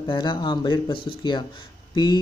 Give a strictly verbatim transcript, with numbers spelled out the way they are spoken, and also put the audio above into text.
पहला आम बजट प्रस्तुत किया? पी।